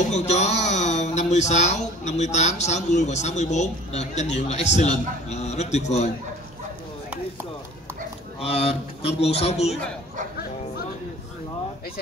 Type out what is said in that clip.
Con chó 56, 58, 60 và 64 đạt danh hiệu là excellent, là rất tuyệt vời. Và trong lô 60.